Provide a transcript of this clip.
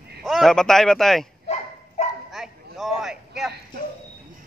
Rồi, bắt tay, bắt tay. Đây, rồi, kia.